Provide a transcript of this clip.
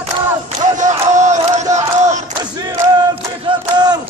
هذا عار، هذا عار، الجيران في خطر.